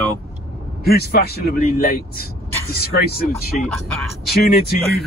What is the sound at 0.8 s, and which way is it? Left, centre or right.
A man's voice, left.